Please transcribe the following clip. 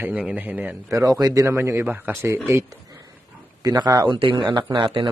Niyang inahin na yan. Pero okay din naman yung iba kasi 8. Pinakaunting anak natin.